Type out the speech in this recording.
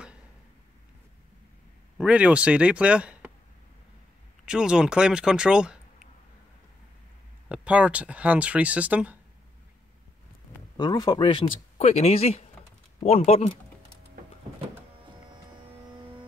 Radio CD player, dual zone climate control, a Parrot hands-free system. The roof operation's quick and easy, one button.